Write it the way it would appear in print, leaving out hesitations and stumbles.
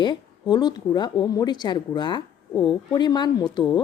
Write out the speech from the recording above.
হলুদ গুঁড়া ও মরিচার গুঁড়া ও পরিমাণ মতো।